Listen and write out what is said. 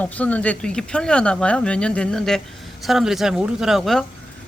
없었는데 또 이게 편리하나 봐요. 몇 년 됐는데 사람들이 잘 모르더라고요.